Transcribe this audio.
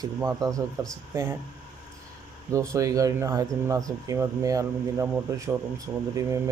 खिदमत हासिल कर सकते हैं। दोस्तों, ये गाड़ी नहायत ही मुनासिब कीमत में अलमदीना मोटर शोरूम समुद्री में।